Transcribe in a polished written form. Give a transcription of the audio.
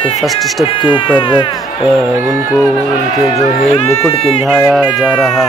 First step के ऊपर उनको उनके जो है मुकुट पिंधाया जा रहा।